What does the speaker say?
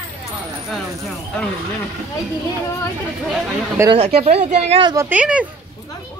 Pero, ¿qué precio tienen esos botines?